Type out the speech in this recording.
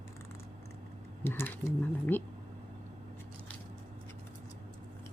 นะคะดึงมาแบบนี้